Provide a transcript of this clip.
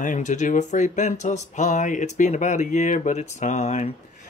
Time to do a Fray Bentos pie. It's been about a year, but it's time.